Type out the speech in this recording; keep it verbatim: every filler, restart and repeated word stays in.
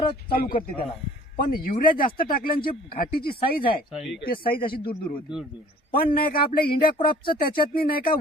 चालू करते त्याला. पण युरिया जास्त टाकल्याने घाटीची साईज आहे, ते साईज अशी दूर दूर होते. दूर दूर. पण नाही का आपल्या इंडिया क्रॉपचं त्याच्यातनी नाही का.